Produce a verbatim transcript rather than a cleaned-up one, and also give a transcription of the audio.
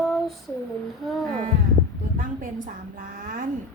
ศูนย์ห้า อ่าตัวตั้งเป็น สาม ล้าน